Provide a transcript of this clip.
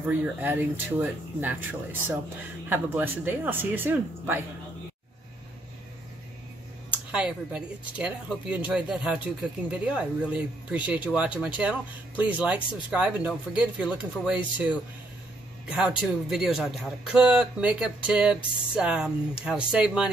You're adding to it naturally. So have a blessed day. I'll see you soon. Bye. Hi everybody, it's Janet. I hope you enjoyed that how-to cooking video. I really appreciate you watching my channel. Please like, subscribe, and don't forget, if you're looking for ways to how-to videos on how to cook, makeup tips, how to save money,